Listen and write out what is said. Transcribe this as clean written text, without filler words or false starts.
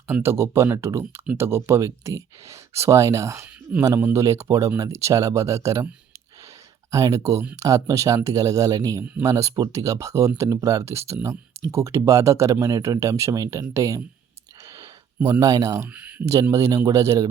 అంత గొప్ప నటుడు, అంత గొప్ప వ్యక్తి. సో ఆయన మన ముందు లేకపోవడం అన్నది చాలా బాధాకరం. ఆయనకు ఆత్మశాంతి కలగాలని మనస్ఫూర్తిగా భగవంతుని ప్రార్థిస్తున్నాం. ఇంకొకటి బాధాకరమైనటువంటి అంశం ఏంటంటే, మొన్న ఆయన జన్మదినం కూడా జరగడం.